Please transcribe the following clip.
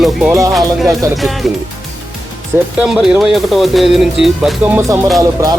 కోలాహలంగా కనిపిస్తుంది. సెప్టెంబర్ 21వ తేదీ నుంచి బతుకమ్మ సంబరాలు.